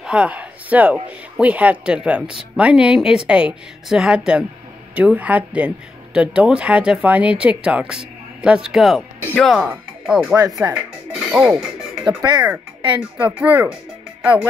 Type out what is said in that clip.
Huh, so we have the events. My name is A. So had them do had them. The don't have to find any TikToks. Let's go. Yeah. Oh, what is that? Oh, the bear and the fruit. Oh,